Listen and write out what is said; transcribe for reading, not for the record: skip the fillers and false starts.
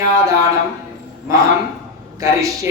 దానం మహం కరిష్యే.